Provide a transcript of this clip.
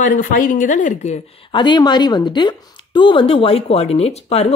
பாருங்க, 5 இங்கே தானே இருக்கு. அதே மாதிரி வந்துட்டு 2 வந்து ஒய் கோஆர்டினேட்ஸ். பாருங்க.